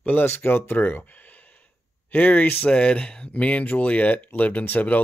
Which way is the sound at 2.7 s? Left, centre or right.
Left.